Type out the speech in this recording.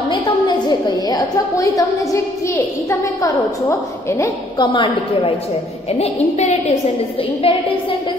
અમે તમને જે કહીએ અથવા કોઈ તમને જે કહે એ તમે કરો છો, એને કમાન્ડ કહેવાય છે, એને ઇમ્પેરેટિવ સેન્ટેન્સ. તો ઇમ્પેરેટિવ સેન્ટેન્સ.